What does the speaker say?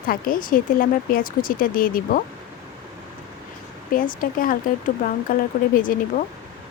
থাকে সেই তেলে আমরা পেঁয়াজ কুচিটা দিয়ে দিব। পেঁয়াজটাকে হালকা একটু ব্রাউন কালার করে ভেজে নিব।